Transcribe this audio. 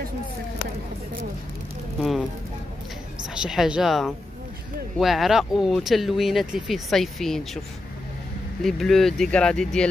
بصح شي حاجة واعرة، وتا اللوينات اللي فيه صيفيين. شوف les bleus dégradé ديال.